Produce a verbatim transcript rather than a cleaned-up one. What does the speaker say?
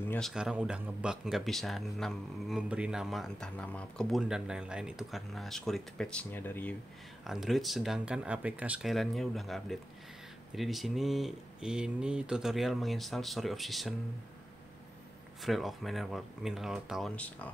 Sekarang udah ngebug, nggak bisa memberi nama, entah nama kebun dan lain-lain, itu karena security patch-nya dari Android, sedangkan A P K Skyline-nya udah nggak update. Jadi di sini ini tutorial menginstal Story of Season Frail of Mineral, Mineral Towns.